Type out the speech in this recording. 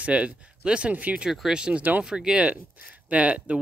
Said, listen, future Christians, don't forget that the